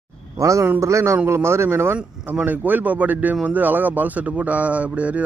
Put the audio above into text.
வணக்கம் நண்பர்களே, நான் உங்கள் மதுரை மீனவன். நம்ம இன்னைக்கு கோயில் பாப்பாடி டீம் வந்து அழகாக பால் செட்டு போட்டு இப்படி ஏறி.